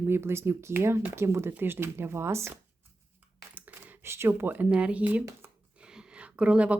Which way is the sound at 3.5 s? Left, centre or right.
Right.